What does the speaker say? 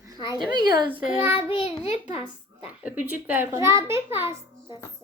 Hayır. Değil mi Gözde? Kurabiyeli pasta. Öpücük ver bana. Kurabiye pastası.